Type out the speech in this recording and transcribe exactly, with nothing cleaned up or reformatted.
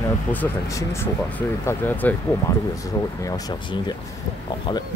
呢不是很清楚啊，所以大家在过马路的时候一定要小心一点。好，好的。